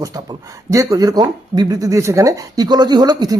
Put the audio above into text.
উপস্থাপন। যেরকম বিবৃতি দিয়েছে এখানে, ইকোলজি হলো পৃথিবী।